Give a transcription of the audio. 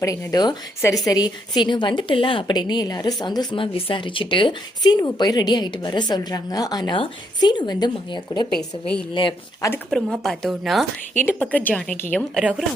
அப்படின்னதும் சரி சரி சீனு வந்துட்டல அப்படின்னு எல்லாரும் சந்தோஷமா விசாரிச்சுட்டு சீனுவை போய் ரெடி ஆகிட்டு வர சொல்றாங்க. ஆனா சீனு வந்து மாயா கூட பேசவே இல்லை. அதுக்கப்புறமா பார்த்தோம்னா இந்த பக்கம் ஜானகியும் ரகுராம்.